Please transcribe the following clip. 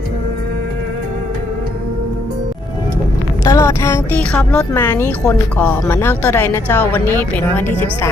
ตลอดทางตี้ขับรถมานี่คนก็บ่นักเต้าใดนะเจ้า วันนี้เป๋นวันตี้